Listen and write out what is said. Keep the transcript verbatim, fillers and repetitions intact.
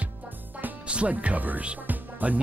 Sled covers. A